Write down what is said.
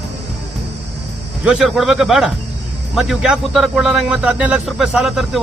ಜೋಶಿ ಅವ್ರು ಕೊಡ್ಬೇಕಾ ಬೇಡ? ಮತ್ತೆ ಇವ್ ಯಾಕೆ ಉತ್ತರ ಕೊಡ್ಲಾರಂಗ ಮತ್ತೆ 15 ಲಕ್ಷ ರೂಪಾಯಿ ಸಾಲ ತರ್ತೀವಿ.